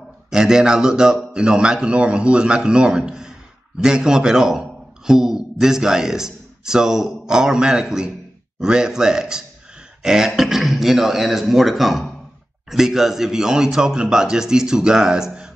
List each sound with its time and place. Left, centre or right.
0.3 s a man's voice: centre